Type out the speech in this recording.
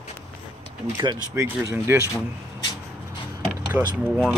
We cut the speakers in this one. The customer wanted.